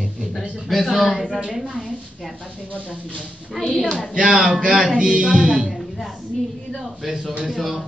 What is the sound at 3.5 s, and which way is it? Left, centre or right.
Speech, centre.